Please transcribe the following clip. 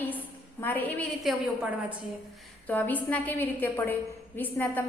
20 મારે એવી રીતે અવયવ પાડવા છે. તો આ 20ના કેવી રીતે પડે? 20ના તમે.